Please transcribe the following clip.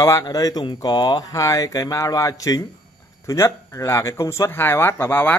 Các bạn, ở đây Tùng có hai cái mã loa chính. Thứ nhất là cái công suất 2W và 3W.